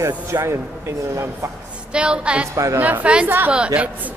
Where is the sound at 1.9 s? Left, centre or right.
Centre.